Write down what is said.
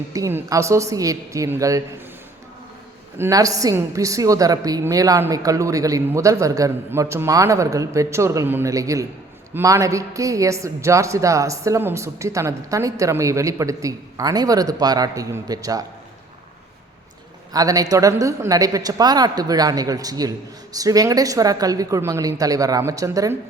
Dean, associate டீன்கள், nursing, physiotherapy, மேலாண்மை கல்லூரிகளின் முதல்வர்கள் மற்றும் மாணவர்கள், பெற்றோர்கள் முன்னிலையில் மாணவி KS ஜார்சிதா சிலம்பம் சுற்றி தனது தனித்திறமையை வெளிப்படுத்தி அனைவரது பாராட்டையும் பெற்றார். அதனைத் தொடர்ந்து நடைபெற்ற பாராட்டு விழா நிகழ்ச்சியில் ஸ்ரீ வெங்கடேஸ்வரா கல்விக் குழுமங்களின் தலைவர் ராமச்சந்திரன்.